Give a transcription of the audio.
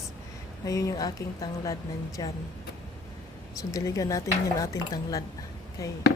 Ngayon yung aking tanglad nandyan. So diligan natin yung ating tanglad. Kay